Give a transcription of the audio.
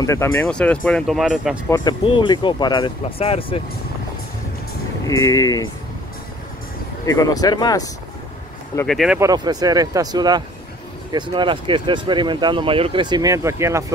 Donde también ustedes pueden tomar el transporte público para desplazarse y conocer más lo que tiene por ofrecer esta ciudad, que es una de las que está experimentando mayor crecimiento aquí en la Florida.